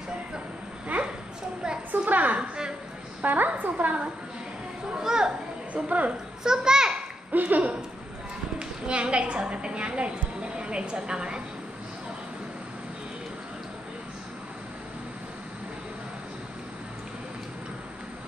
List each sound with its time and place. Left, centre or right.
0.9 s a sound: right
2.3 s a woman's voice: right
3.2 s a woman's voice: right
5.0 s a child's voice: centre
5.7 s speech: right
6.4 s a child's voice: centre
7.3 s a woman's voice: right
8.5 s a woman's voice: right